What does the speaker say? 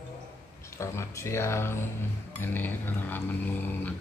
Selamat siang, ini adalah menu.